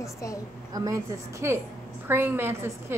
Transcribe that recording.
A mantis kit. Praying mantis kit.